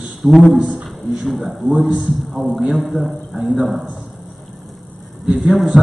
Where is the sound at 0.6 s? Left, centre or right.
Right.